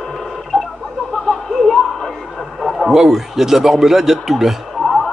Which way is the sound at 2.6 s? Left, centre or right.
Centre.